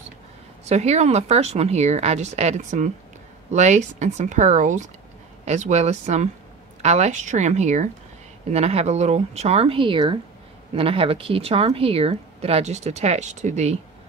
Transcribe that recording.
So here on the first one here, I just added some lace and some pearls, as well as some eyelash trim here. And then I have a little charm here, and then I have a key charm here that I just attached to the